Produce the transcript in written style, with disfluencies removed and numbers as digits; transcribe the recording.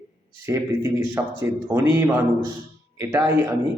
সে পৃথিবীর সবচেয়ে ধনী মানুষ, এটাই আমি।